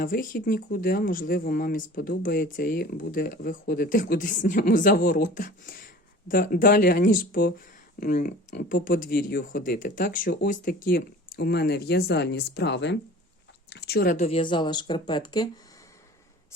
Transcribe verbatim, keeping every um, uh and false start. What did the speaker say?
На вихід нікуди, а можливо, мамі сподобається і буде виходити кудись в ньому за ворота. Далі, аніж по, по подвір'ю ходити. Так що ось такі у мене в'язальні справи. Вчора дов'язала шкарпетки.